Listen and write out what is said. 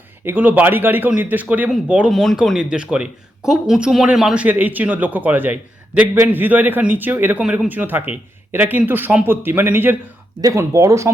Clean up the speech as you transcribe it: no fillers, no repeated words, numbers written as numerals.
এগুলো বাড়ি গাড়িকেও নির্দেশ করে এবং বড় মনকেও নির্দেশ করে। খুব উঁচু মনের মানুষের এই চিহ্ন লক্ষ্য করা যায়। দেখবেন হৃদয় রেখার নিচেও এরকম এরকম চিহ্ন থাকে। এরা কিন্তু সম্পত্তি মানে নিজের, দেখুন বড়।